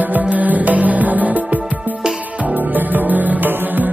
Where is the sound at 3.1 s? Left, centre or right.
Right.